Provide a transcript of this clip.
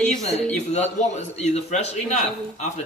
Even if the worm is fresh enough, after.